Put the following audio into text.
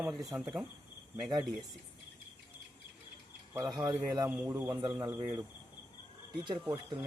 మొదటి సంతకం mega DSC. 16,347 teacher పోస్టుల్ని.